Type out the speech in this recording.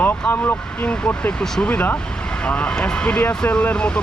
Lock unlocking করতে একটু সুবিধা, SPDSL এর মতো।